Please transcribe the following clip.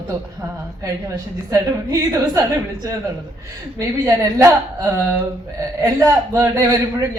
കഴിഞ്ഞ വർഷം ജിസേട്ടൻ ഈ ദിവസമാണ് വിളിച്ചതെന്നുള്ളത്. മേ ബി ഞാൻ എല്ലാ ബർത്ത്ഡേ വരുമ്പോഴും.